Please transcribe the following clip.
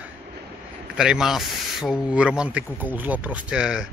který má svou romantiku, kouzlo prostě.